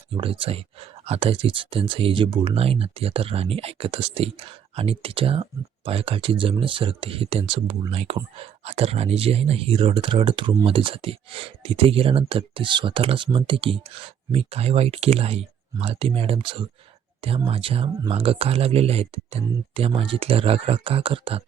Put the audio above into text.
निवडायचं आहे. आता तिचं त्यांचं हे जे बोलणं आहे ना, ते आता राणी ऐकत असते आणि तिच्या पायाखालची जमीनच सरकते हे त्यांचं बोलणं ऐकून. आता राणी जी आहे ना, ही रडत रडत रूममध्ये जाते. तिथे गेल्यानंतर ती स्वतःलाच म्हणते की मी काय वाईट केलं आहे मालती मॅडमचं? त्या माझ्या मागं का लागलेल्या आहेत? त्या माझ्यातल्या राग राग का करतात?